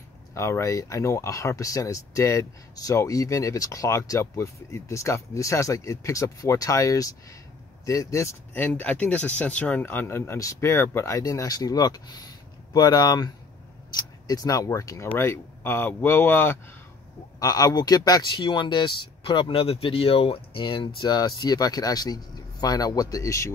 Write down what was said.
All right, I know 100% is dead. So even if it's clogged up with this has like, it picks up 4 tires. This, and I think there's a sensor on the spare, but I didn't actually look. But it's not working. All right. I will get back to you on this, put up another video, and see if I could actually find out what the issue